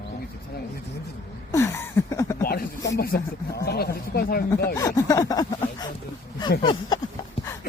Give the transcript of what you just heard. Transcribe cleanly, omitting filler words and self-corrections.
고깃집 사장님. 우리 누군지도 모르. 말해서 쌈바 쌈바 같이 축구한 사람입니다. 이래. 말도 안 되는.